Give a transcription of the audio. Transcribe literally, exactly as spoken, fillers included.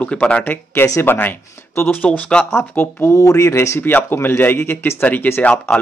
के पराठे कैसे बनाएं। तो दोस्तों उसका आपको पूरी रेसिपी आपको मिल जाएगी कि किस तरीके से आप आलू।